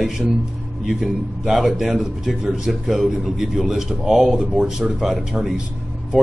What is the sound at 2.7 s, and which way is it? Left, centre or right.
A man's voice, centre.